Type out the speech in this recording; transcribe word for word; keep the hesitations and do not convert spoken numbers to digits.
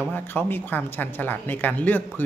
ว่าเขามีความชันฉลาดในการเลือกพื้น